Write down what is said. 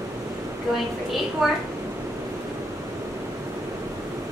Going for 8 more.